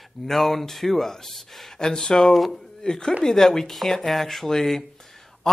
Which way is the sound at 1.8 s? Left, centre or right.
Centre.